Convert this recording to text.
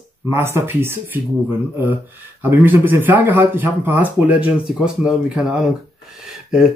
Masterpiece-Figuren. Habe ich mich so ein bisschen ferngehalten. Ich habe ein paar Hasbro Legends, die kosten da irgendwie, keine Ahnung,